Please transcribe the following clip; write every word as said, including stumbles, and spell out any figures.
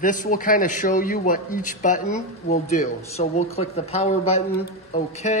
This will kind of show you what each button will do. So we'll click the power button, okay.